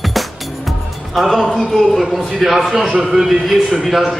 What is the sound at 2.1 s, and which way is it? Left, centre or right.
A man's voice, centre.